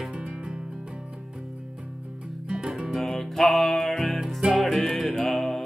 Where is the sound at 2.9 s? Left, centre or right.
Centre.